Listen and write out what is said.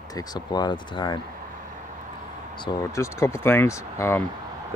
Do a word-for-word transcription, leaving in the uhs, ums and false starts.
Takes up a lot of the time. So just a couple things. Um,